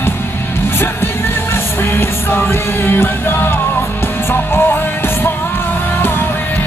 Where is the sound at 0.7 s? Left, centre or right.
Left.